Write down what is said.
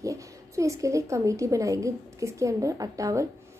है। सो इसके लिए कमेटी बनाएगी, किसके अंडर? अट्टावर।